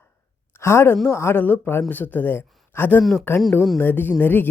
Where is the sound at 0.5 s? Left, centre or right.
Left.